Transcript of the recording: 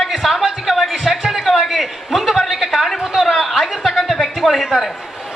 ಸಾಮಾಜಿಕವಾಗಿ, ಶೈಕ್ಷಣಿಕವಾಗಿ ಮುಂದೆ ಬರಲಿಕ್ಕೆ ಕಾರಣೀಭೂತರ ಆಗಿರ್ತಕ್ಕಂಥ ವ್ಯಕ್ತಿಗಳು ಇದ್ದಾರೆ.